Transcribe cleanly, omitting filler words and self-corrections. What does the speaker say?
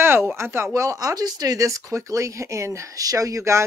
So I thought, well, I'll just do this quickly and show you guys.